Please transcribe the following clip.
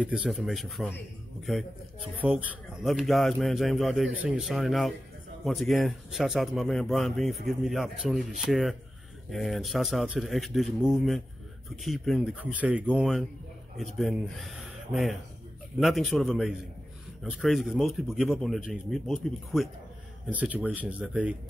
Get this information from. Okay, so folks, I love you guys, man. James R. Davis Sr. signing out. Once again, shouts out to my man Brian Bean for giving me the opportunity to share, and shouts out to the Extra Digit Movement for keeping the crusade going. It's been, man, nothing short of amazing. It's crazy because most people give up on their dreams. Most people quit in situations that they